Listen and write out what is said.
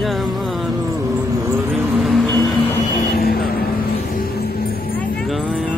मारो मोर। गाया।